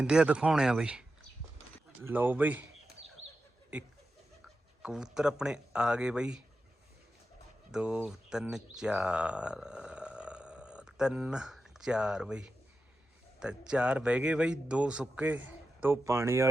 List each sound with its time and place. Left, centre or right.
0.0 s speech: centre
3.2 s a sound: right
3.7 s speech: centre
7.7 s speech: centre